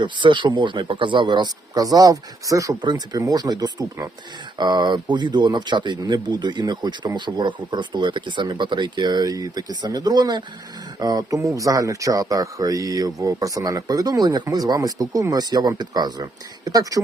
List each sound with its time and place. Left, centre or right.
0.0 s speech: right
1.7 s speech: right
2.8 s speech: right
3.2 s speech: right